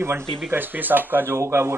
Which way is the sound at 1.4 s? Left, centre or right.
Right.